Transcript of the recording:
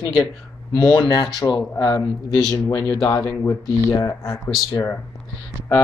Get more natural vision when you're diving with the Aquasphera.